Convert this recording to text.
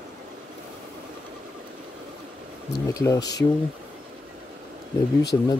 Avec leur chiot, le but c'est de mettre